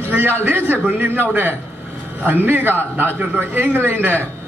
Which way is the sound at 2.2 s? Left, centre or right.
Right.